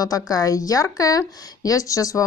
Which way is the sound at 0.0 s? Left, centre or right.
Left.